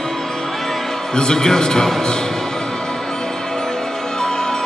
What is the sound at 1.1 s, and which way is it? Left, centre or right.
Speech, left.